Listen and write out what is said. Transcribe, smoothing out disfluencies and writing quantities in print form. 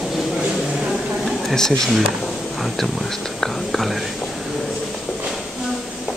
This is the Alte Meister Gallery.